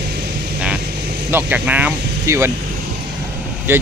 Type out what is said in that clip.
นะนอกจากน้ำที่มัน